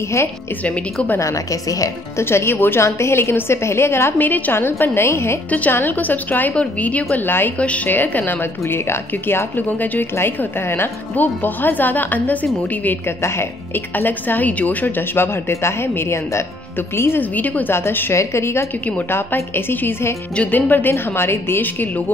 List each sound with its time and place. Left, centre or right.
1.2 s a woman's voice: left
2.1 s a woman's voice: left
5.5 s a woman's voice: left
7.5 s a woman's voice: centre
10.1 s a woman's voice: left
13.0 s a woman's voice: left
17.2 s a woman's voice: left
20.3 s a woman's voice: left